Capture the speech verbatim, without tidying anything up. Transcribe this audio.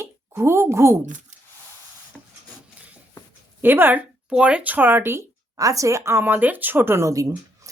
ঘু ঘু। এবার পরের ছড়াটি আছে আমাদের ছোট নদী।